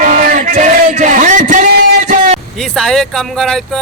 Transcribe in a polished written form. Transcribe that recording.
अरे चले जाओ. ही सहाय्यक कामगार आयुक्त.